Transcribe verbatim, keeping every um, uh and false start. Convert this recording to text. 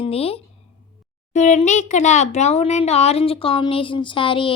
చూడండి, ఇక్కడ brown and orange combination sari.